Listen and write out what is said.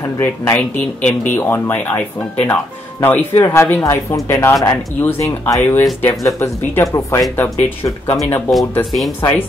119 MB on my iPhone XR. Now if you're having iPhone XR and using iOS developers beta profile, the update should come in about the same size.